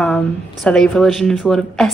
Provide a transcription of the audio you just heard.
Study of religion is a lot of